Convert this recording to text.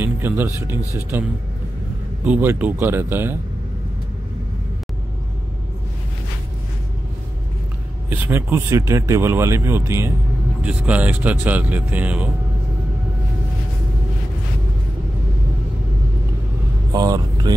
Train के अंदर sitting system 2x2 का रहता है। इसमें कुछ सीटें टेबल वाली भी होती हैं जिसका एक्स्ट्रा चार्ज लेते हैं वो। और ट्रेन।